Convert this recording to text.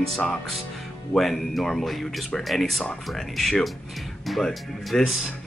Socks when normally you would just wear any sock for any shoe. But this